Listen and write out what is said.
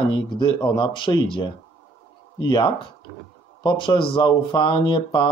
Gdy ona przyjdzie. Jak? Poprzez zaufanie